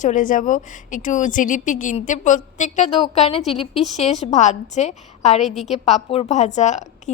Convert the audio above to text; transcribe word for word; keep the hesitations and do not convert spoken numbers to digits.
চলে যাব একটু জিলিপি কিনতে। প্রত্যেকটা দোকানে জিলিপি শেষ ভাজছে, আর এদিকে পাঁপড় ভাজা।